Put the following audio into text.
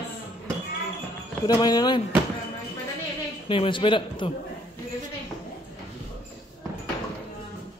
Udah main yang lain. Nih main sepeda tuh.